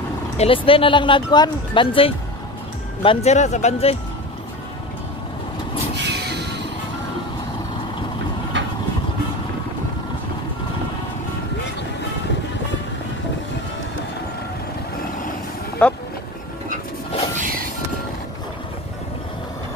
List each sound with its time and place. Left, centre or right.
0.4 s speech: left
5.9 s vehicle: right
8.5 s vehicle: right
15.8 s speech: centre